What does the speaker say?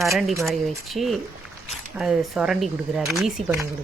கரண்டி மாதிரி வச்சு அது சுரண்டி கொடுக்குறாரு, ஈஸி பண்ணி கொடுக்குறாரு.